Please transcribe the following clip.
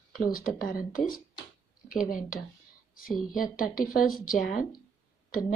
Close the parenthesis, give enter. See here 31st Jan, the